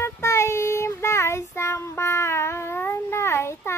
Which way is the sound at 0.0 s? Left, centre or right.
Left.